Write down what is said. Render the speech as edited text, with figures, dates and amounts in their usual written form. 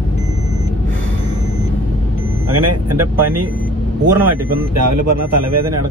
അങ്ങനെ എന്റെ പനി പൂർണ്ണമായിട്ട് ഇപ്പം രാവിലെ പറഞ്ഞ തലവേദന.